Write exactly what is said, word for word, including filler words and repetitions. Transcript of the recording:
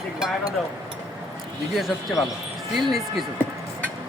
Video সবচেয়ে ভালো, still নিস কিছু।